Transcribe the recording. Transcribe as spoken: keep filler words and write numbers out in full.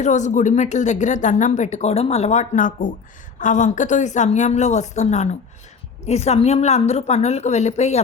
రోజు గుడిమెట్ల దగ్గర దండం పెట్టుకోవడం అలవాటు నాకు. ఆ వంకతో ఈ సమయంలో వస్తున్నాను. ఈ సమయంలో అందరూ పనులకు వెళ్ళిపోయి.